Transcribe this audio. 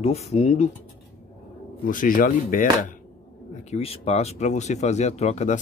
Do fundo, você já libera aqui o espaço para você fazer a troca da